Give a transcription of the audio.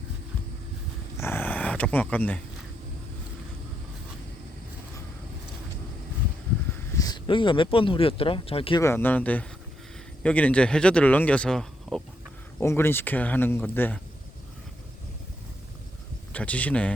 아, 조금 아깝네. 여기가 몇 번 홀이었더라? 잘 기억이 안 나는데 여기는 이제 해저드를 넘겨서 온그린 시켜야 하는 건데 잘 치시네.